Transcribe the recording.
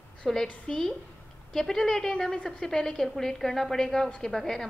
So let's see, capital at hand हमें सबसे पहले कैलकुलेट करना पड़ेगा, उसके बगैर हम।